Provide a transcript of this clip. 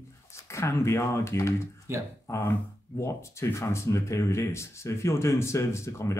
It can be argued what too cramped in the period is. So if you're doing serviced accommodation,